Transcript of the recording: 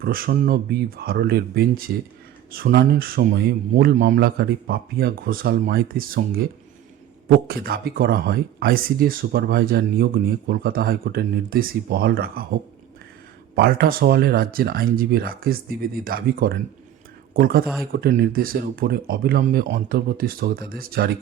প্রসন্ন বি ভারলের বেঞ্চে শুনানির সময়ে মূল মামলাকারী পাপিয়া ঘোষাল মাইতির সঙ্গে পক্ষে দাবি করা হয়, আইসিডিএস সুপারভাইজার নিয়োগ নিয়ে কলকাতা হাইকোর্টের নির্দেশই বহাল রাখা হোক। পাল্টা সওয়ালে রাজ্যের আইনজীবী রাকেশ দ্বিবেদী দাবি করেন, কলকাতা হাইকোর্টের নির্দেশের উপরে অবিলম্বে অন্তর্বর্তী স্থগিতাদেশ জারি।